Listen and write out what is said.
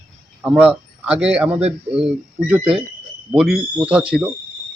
আমরা আগে আমাদের পুজোতে বলি প্রথা ছিল।